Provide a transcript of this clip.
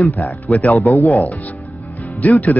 Impact with elbow walls. Due to the